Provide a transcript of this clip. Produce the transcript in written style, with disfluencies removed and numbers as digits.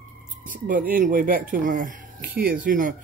But anyway, back to my kids, you know.